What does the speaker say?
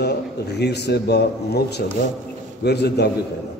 ღირსება მოგვცა და გვერდზე დაგვიყენა.